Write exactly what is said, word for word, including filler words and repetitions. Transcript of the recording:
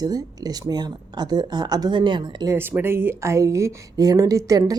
ലക്ഷ്മിയാണ്. അത് അത് തന്നെയാണ് ലക്ഷ്മിയുടെ ഈ ഈ രേണുവിന്റെ ഈ തെണ്ടൽ.